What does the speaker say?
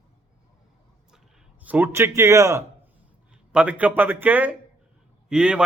സൂക്ഷിക്കുക. പതുക്കെ പതുക്കെ ഈ.